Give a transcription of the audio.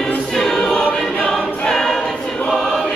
To old and young, tell it to all.